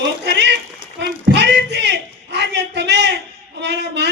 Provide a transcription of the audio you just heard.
કરી, પણ ફરીથી આજે તમે અમારા.